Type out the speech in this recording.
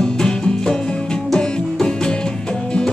Come on, baby, let's go.